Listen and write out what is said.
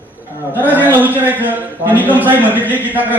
जरा याला विचारायचं, ते निकम साहेब म्हणते लेखी तक्रार.